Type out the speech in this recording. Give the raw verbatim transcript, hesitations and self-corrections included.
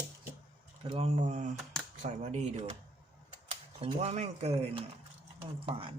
ไปลองมาใส่ body ดู ผมว่าแม่งเกินอะต้องปาด